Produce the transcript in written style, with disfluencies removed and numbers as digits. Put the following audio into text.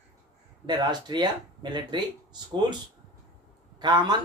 అంటే Rashtriya military schools common.